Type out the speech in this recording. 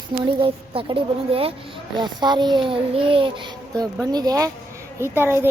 ನೋಡಿ ಗೈಸ್, ತಕಡಿ ಬಂದಿದೆ. SRಲ್ಲಿ ಬಂದಿದೆ. ಈ ಥರ ಇದೆ.